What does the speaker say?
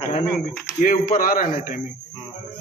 Timing भी ये ऊपर आ रहा है ना टाइमिंग।